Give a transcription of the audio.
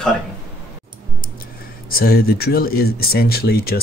Cutting. So the drill is essentially just